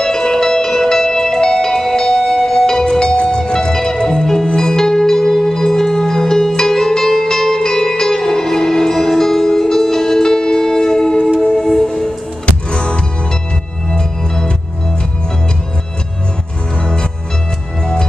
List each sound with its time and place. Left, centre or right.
0.0 s music: centre
12.7 s music: left
13.8 s music: centre
16.7 s music: left